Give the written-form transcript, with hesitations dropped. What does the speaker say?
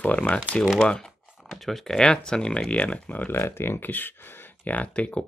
Információval, hogy hogy kell játszani, meg ilyenek, mert hogy lehet ilyen kis játékok.